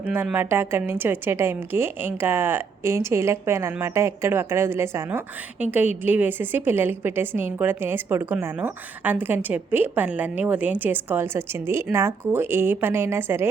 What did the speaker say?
అనమాట అక్కడి నుంచి వచ్చే టైంకి. ఇంకా ఏం చేయలేకపోయాను అనమాట, ఎక్కడ అక్కడే వదిలేసాను. ఇంకా ఇడ్లీ వేసేసి పిల్లలకి పెట్టేసి నేను కూడా తినేసి పడుకున్నాను. అందుకని చెప్పి పనులన్నీ ఉదయం చేసుకోవాల్సి వచ్చింది. నాకు ఏ పనైనా సరే.